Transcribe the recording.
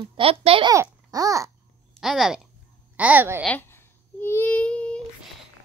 I love it. I love it.